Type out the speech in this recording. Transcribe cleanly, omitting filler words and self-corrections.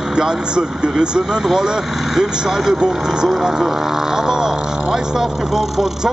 Ganzen gerissenen Rolle im Scheitelpunkt, die sogenannte Avalanche. Meisterhaft geflogen von Tom.